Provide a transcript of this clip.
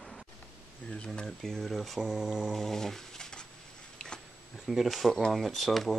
Isn't it beautiful? I can get a foot long at Subway.